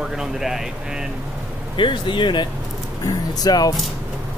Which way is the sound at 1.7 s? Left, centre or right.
Left.